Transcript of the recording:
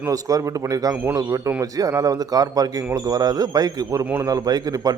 Square feet பண்ணியிருக்காங்க, 3 bedroom வச்சு. அதனால் வந்து கார் பார்க்கிங் உங்களுக்கு வராது. பைக்கு ஒரு 3-4 பைக்கு நிப்பாட்டி.